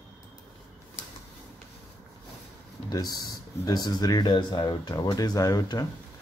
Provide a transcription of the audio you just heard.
This is read as iota. What is iota?